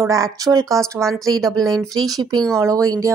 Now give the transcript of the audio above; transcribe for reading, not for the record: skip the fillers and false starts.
Actual cost 1399, free shipping all over India.